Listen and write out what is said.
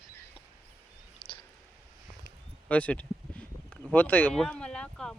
होय स्वीटी, होतंय का? बोल. मला काम.